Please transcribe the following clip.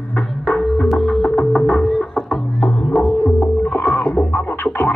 I want to party.